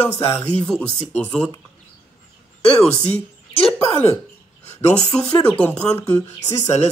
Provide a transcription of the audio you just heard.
Quand ça arrive aussi aux autres, eux aussi, ils parlent. Donc, soufflez de comprendre que si ça les